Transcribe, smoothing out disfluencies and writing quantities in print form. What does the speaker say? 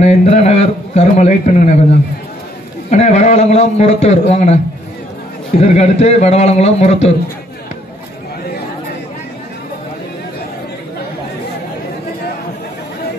இந்திரா நகர் Karumalai wait பண்ணுங்கண்ணே கொஞ்சம். அண்ணே வடவாளங்குளம் முரத்தூர் வாங்கண்ணே. இதற்கு அடுத்து வடவாளங்குளம் முரத்தூர்.